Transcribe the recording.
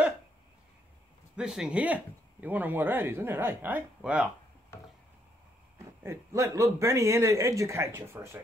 This thing here, you're wondering what that is, isn't it, eh? Hey? Wow. Let little Benny educate you for a second.